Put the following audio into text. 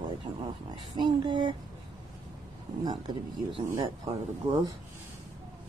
Wiping off my finger. I'm not going to be using that part of the glove.